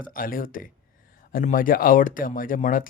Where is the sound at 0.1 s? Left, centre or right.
Left.